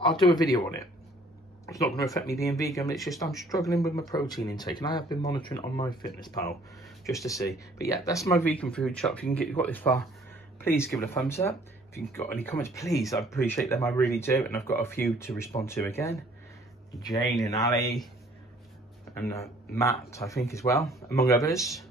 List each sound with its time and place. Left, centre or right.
0.0 s speech: centre
2.0 s speech: centre
3.3 s speech: centre
3.6 s speech: centre
6.8 s a sound: centre
7.2 s speech: centre
19.1 s speech: centre
21.4 s speech: centre